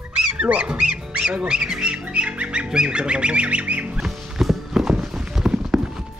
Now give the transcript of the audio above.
일로와. 아이고. 이쪽으로 들어가고.